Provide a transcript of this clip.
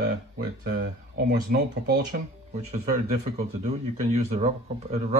With almost no propulsion, which is very difficult to do. You can use the rubber.